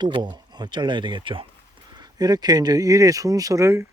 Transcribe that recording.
두고 잘라야 되겠죠. 이렇게 이제 일의 순서를.